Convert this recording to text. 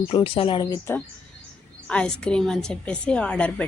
Fruit salad with ice cream అని చెప్పేసి order.